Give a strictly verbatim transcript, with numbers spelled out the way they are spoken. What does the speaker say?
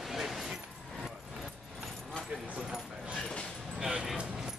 I'm not getting some bad shit. No, dude.